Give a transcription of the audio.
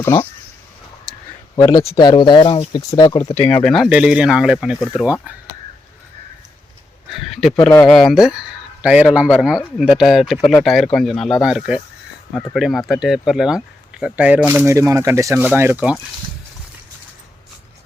இருக்கணும். 1,60,000 ஃபிக்ஸ்டாக கொடுத்துட்டீங்க அப்படின்னா டெலிவரி நாங்களே பண்ணி கொடுத்துருவோம். டிப்பரில் வந்து டயரெல்லாம் பாருங்கள். இந்த டிப்பரில் டயர் கொஞ்சம் நல்லா தான் இருக்குது. மற்றபடி மற்ற டிப்பர்லலாம் டயர் வந்து மீடியமான கண்டிஷனில் தான் இருக்கும்.